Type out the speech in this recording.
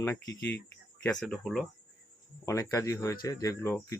না কি কি ক্যাসেট হলো, অনেক কাজই হয়েছে যেগুলো।